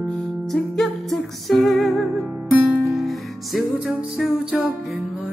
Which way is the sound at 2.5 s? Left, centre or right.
Centre.